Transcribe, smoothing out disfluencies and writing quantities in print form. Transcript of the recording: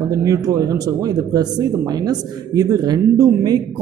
வந்து நியூட்ரல் சொல்லுவோம். இது ப்ளஸ், இது மைனஸ், இது ரெண்டுமே.